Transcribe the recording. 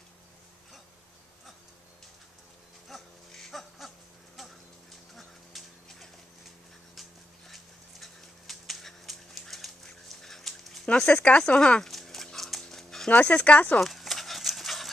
No haces caso, huh? No haces caso.